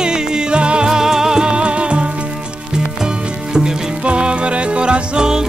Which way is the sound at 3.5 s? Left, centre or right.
Right.